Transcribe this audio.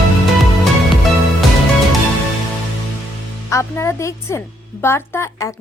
আপনারা দেখছেন বার্তা এক।